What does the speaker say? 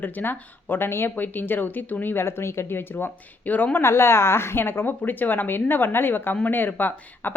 விட்டுருச்சுன்னா உடனே போய் டிஞ்சரை ஊற்றி துணி வெள்ளை துணி கட்டி வச்சுருவோம். இவ ரொம்ப நல்லா எனக்கு ரொம்ப பிடிச்சவ. நம்ம என்ன பண்ணாலும் இவ கம்முன்னே இருப்பாள். அப்போ.